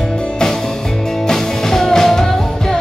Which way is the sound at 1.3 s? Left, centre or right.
Centre.